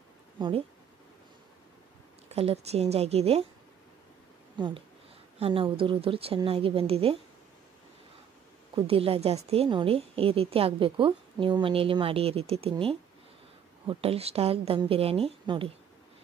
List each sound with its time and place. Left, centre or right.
0.4 s speech: centre
2.2 s a woman's voice: right
4.6 s speech: centre
8.7 s a woman's voice: centre